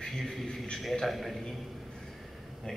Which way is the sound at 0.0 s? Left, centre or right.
Centre.